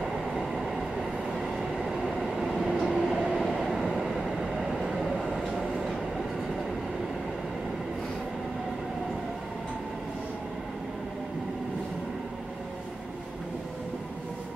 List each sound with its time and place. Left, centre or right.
1.6 s train: centre